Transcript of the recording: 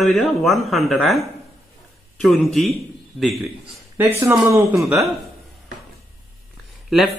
വരിക? 120 degree. Next നമ്മൾ നോക്കുന്നത് ലെഫ്റ്റ്.